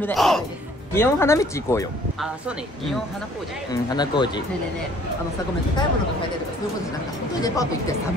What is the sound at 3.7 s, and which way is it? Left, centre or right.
Speech, centre.